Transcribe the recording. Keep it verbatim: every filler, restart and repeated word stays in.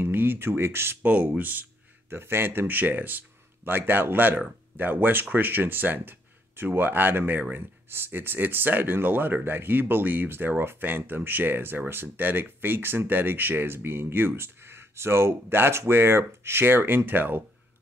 Need to expose the phantom shares, like that letter that Wes Christian sent to uh, Adam Aron. It's, it's said in the letter that he believes there are phantom shares, there are synthetic, fake synthetic shares being used. So that's where Share Intel